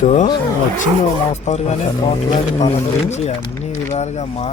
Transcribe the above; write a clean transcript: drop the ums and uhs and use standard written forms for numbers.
వచ్చింది మోస్తారుగానే పోట్లాడి పలకరించి అన్ని విధాలుగా.